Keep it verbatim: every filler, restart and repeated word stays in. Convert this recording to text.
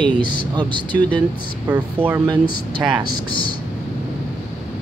Of students' performance tasks.